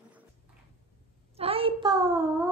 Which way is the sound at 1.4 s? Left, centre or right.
Centre.